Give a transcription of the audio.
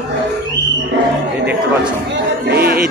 এই দেখতে পাচ্ছ এই।